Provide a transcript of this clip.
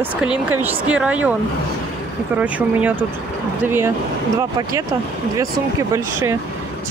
Калинковичский район. И, короче, у меня тут два пакета, две сумки большие.